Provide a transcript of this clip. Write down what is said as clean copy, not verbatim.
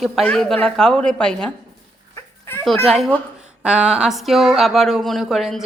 পাই, এই বেলা কাউরে পাই না। তো যাই হোক, আজকেও আবারও মনে করেন যে।